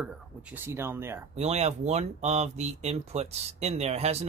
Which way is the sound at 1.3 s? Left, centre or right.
Right.